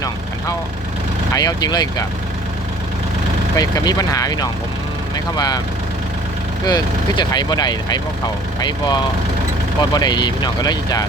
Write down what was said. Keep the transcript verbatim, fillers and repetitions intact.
น้องคันเฮา ไถเอาจริงเลยก็ ก็ก็มีปัญหาพี่น้องผมหมายความว่า คือคือจะไถบ่ได้ไถบ่เข้าไถบ่ บ่บ่ได้ดีพี่น้องก็เลยจะ